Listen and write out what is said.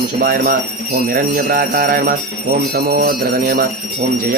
శుభాయ నమః. ఓం హిరణ్యప్రాకారాయ నమః. ఓం సముద్రధన్య నమః. ఓం జయ.